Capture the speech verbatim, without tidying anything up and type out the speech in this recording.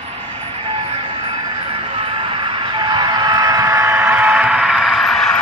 (no speech)